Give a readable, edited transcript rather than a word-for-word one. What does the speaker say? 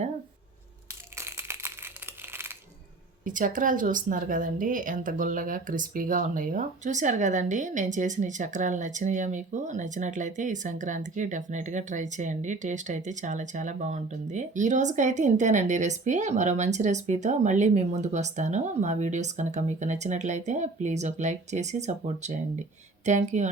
ఈ చక్రాలు చూస్తున్నారు కదండి, ఎంత గుల్లగా క్రిస్పీగా ఉన్నాయో. చూశారు కదండి, నేను చేసిన ఈ చక్రాలు నచ్చినాయా మీకు? నచ్చినట్లయితే ఈ సంక్రాంతికి డెఫినెట్గా ట్రై చేయండి. టేస్ట్ అయితే చాలా చాలా బాగుంటుంది. ఈ రోజుకైతే ఇంతేనండి రెసిపీ. మరో మంచి రెసిపీతో మళ్ళీ మీ ముందుకు వస్తాను. మా వీడియోస్ కనుక మీకు నచ్చినట్లయితే ప్లీజ్ ఒక లైక్ చేసి సపోర్ట్ చేయండి. Thank you.